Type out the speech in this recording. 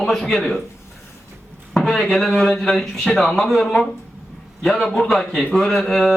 Aklıma şu geliyor. Buraya gelen öğrenciler hiçbir şeyden anlamıyor mu? Ya da buradaki